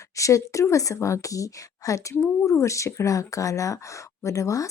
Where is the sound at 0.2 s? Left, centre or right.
Left.